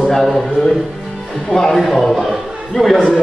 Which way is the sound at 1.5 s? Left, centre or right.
Centre.